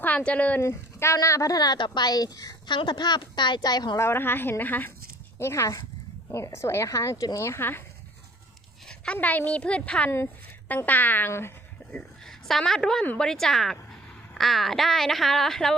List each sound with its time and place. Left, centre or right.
0.0 s speech: left
0.6 s a woman's voice: left
3.9 s a woman's voice: left
5.4 s speech: left
7.6 s a woman's voice: left
9.2 s speech: left
11.3 s a woman's voice: left
12.2 s a woman's voice: centre